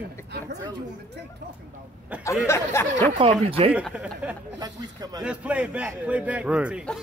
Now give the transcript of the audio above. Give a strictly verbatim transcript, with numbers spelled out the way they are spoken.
I heard you on the tape talking about me. Yeah. Don't call me Jake. Let's play it back. Play back Right. the tape.